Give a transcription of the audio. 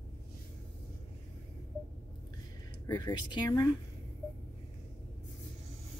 Reverse camera.